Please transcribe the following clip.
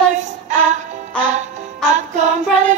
Ah, ah, up come brothers.